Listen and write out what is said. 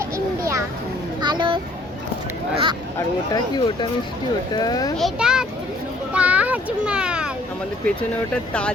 India. ভালো। আর ওটা কি? ওটা মিষ্টি, ওটা? এটা তাজমহল। আমাদের পেছনে ওটা।